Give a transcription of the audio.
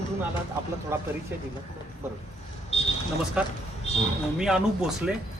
कुठून आलात, आपला थोडा परिचय दिला तर बरं. नमस्कार, मी अनुप भोसले.